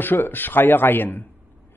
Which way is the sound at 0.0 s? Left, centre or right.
Left.